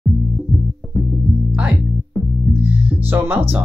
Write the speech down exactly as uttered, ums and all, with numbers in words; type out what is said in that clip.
Hi. So Malta.